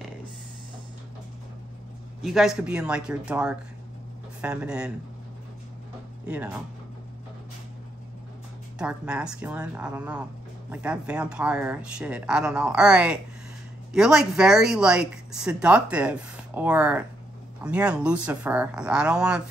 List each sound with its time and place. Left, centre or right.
2.2 s speech: centre
6.2 s speech: centre
8.7 s speech: centre